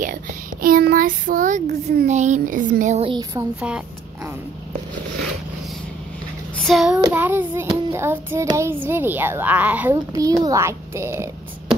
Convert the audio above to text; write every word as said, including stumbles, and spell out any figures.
And my slug's name is Millie, fun fact. Um, so that is the end of today's video. I hope you liked it.